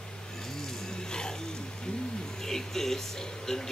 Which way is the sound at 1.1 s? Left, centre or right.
Centre.